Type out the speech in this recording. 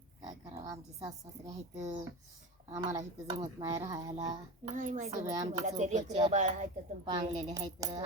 काय करावं, आमचे सासू सासरे आहेत, आम्हाला इथं जमत नाही राहायला. नाही माहिती. सगळे आमचे चौकटच्या बाळ आहेत तुमचे. पांगलेले आहेत.